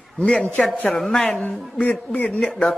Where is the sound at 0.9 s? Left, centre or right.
Centre.